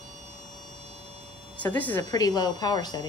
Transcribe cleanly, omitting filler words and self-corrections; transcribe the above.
So this is a pretty low power setting.